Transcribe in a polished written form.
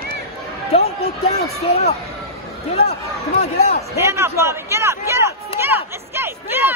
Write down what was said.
Don't look down. Stand up. Get up. Come on, get out. Stand up, Bobby. Get up, get up, get up. Escape. Get up.